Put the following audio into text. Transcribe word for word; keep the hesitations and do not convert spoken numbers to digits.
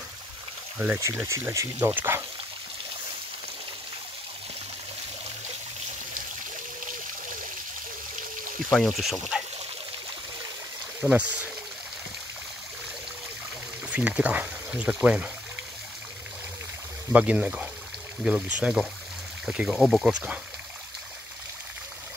Leci, leci, leci do oczka. I fajnie oczyszcza wodę. Zamiast filtra, że tak powiem, bagiennego, biologicznego, takiego obok oczka.